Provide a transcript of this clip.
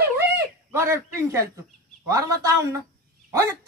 गरेर पिङ खेल्छु, घरमा त आउन्न होइन।